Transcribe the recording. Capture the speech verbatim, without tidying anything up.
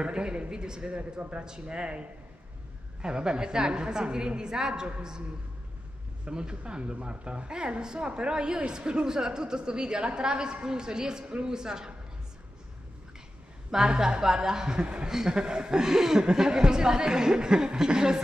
Guarda che nel video si vedono che tu abbracci lei. Eh vabbè, ma stiamo E dai, mi fai giocando. Sentire in disagio così. Stiamo giocando, Marta. Eh, lo so, però io esclusa da tutto sto video, la trave esclusa, lì esclusa. Marta, guarda. Ti abbiamo fatto un piccolo.